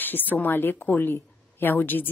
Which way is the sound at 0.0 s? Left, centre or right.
Left.